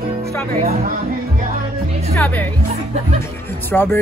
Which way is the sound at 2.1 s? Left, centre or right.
Centre.